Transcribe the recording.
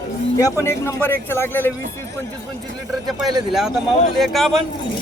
ते आपण एक नंबर एकच्या लागलेले 20-20, 25-25 लिटरच्या पहिले दिल्या. आता माऊलीला एक गाभण.